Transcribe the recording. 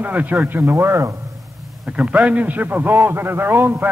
To the church in the world. The companionship of those that are their own.